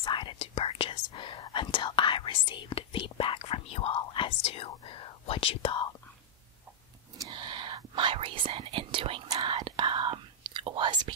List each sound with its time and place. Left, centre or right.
0.0 s speech: left
7.2 s whispering: right